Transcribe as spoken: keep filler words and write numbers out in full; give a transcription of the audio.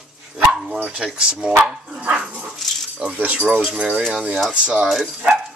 If you want to take some more of this rosemary on the outside.